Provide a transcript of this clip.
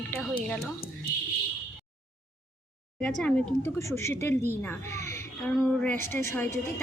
এটা হয়ে গেল। ঠিক আছে, আমি কিন্তু ওকে সর্ষের তেল দিই না, কারণ ওর র্যাশ ট্যাশ হয় যদি।